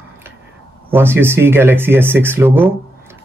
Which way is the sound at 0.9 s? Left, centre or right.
Centre.